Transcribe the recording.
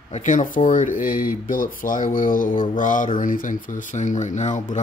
I can't afford a billet flywheel or rod or anything for this thing right now, but